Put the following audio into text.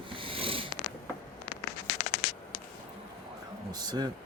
Усе.